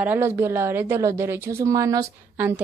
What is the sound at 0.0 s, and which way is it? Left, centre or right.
A woman's voice, centre.